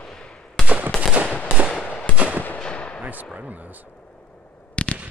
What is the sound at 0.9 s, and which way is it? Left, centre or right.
Fireworks, left.